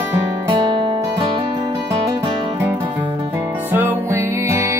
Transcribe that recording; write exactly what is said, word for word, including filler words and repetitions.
So when